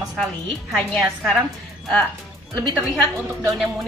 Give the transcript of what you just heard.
Sekali. Hanya sekarang lebih terlihat untuk daunnya.